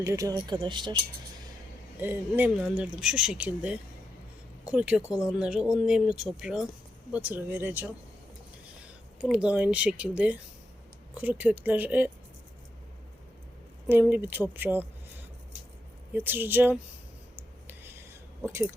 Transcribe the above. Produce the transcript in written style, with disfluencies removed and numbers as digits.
Arkadaşlar nemlendirdim şu şekilde. Kuru kök olanları o nemli toprağa batırıvereceğim. Bunu da aynı şekilde kuru köklere nemli bir toprağa yatıracağım. O kök.